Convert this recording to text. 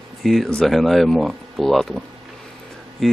І загинаємо плату. І